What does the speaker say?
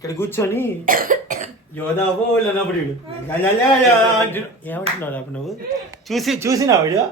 ఇక్కడ కూర్చొని యోధా బోల్ అన్నప్పుడు వీడు లా లా లా లా అంటున్నాడు. ఏమంటున్నావు అప్పుడు నువ్వు? చూసినావు వీడు?